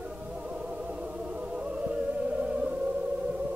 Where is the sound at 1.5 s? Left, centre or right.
Right.